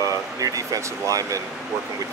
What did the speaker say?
New defensive lineman working with